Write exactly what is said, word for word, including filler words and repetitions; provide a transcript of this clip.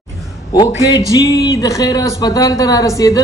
اوکې جی، د خیر هسپتال ته را رسېدل.